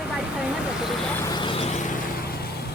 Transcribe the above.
गाडी खंयनच जातली काय?